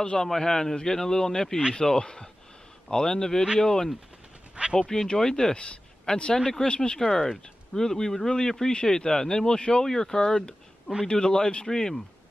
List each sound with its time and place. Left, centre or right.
0.0 s speech: left
6.8 s speech: centre